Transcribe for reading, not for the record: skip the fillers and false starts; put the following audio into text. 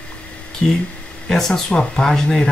que essa sua página irá